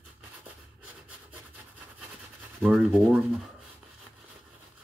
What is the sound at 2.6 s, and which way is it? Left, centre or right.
Speech, centre.